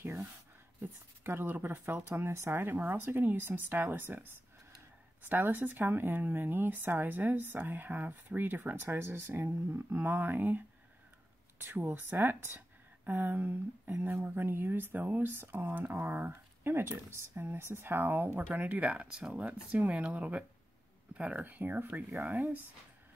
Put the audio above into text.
Here, it's got a little bit of felt on this side, and we're also going to use some styluses. Styluses come in many sizes. I have three different sizes in my tool set, and then we're going to use those on our images, and this is how we're going to do that. So let's zoom in a little bit better here for you guys.